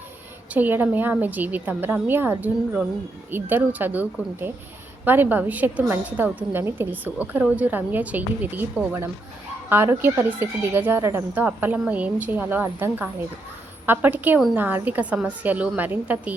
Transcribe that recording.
చెయ్యడమే ఆమె జీవితం. రమ్య, అర్జున్ ఇద్దరూ చదువుకుంటే వారి భవిష్యత్తు మంచిదవుతుందని తెలుసు. ఒకరోజు రమ్య చెయ్యి విరిగిపోవడం, ఆరోగ్య పరిస్థితి దిగజారడంతో అప్పలమ్మ ఏం చేయాలో అర్థం కాలేదు. అప్పటికే ఉన్న ఆర్థిక సమస్యలు మరింత.